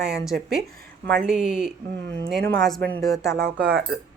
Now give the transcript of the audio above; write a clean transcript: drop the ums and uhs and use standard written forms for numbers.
అని చెప్పి మళ్ళీ నేను మా హస్బెండ్ తలా ఒక